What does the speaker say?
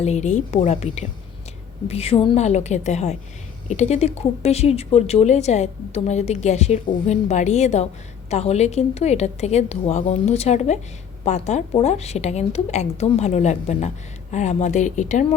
এই পোড়া পিঠে ভীষণ ভালো খেতে হয়। এটা যদি খুব বেশি জ্বলে যায়, তোমরা যদি গ্যাসের ওভেন বাড়িয়ে দাও, তাহলে কিন্তু এটার থেকে ধোয়া গন্ধ ছাড়বে পাতার পোড়ার, সেটা কিন্তু একদম ভালো লাগবে না। আর আমাদের এটার।